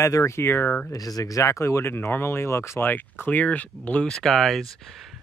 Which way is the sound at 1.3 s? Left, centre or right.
Left.